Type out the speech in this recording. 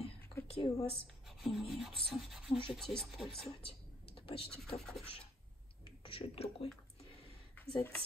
Какие у вас имеются, можете использовать. Это почти такой же, чуть-чуть другой. Затем.